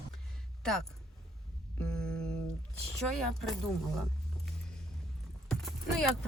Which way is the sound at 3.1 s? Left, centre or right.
Centre.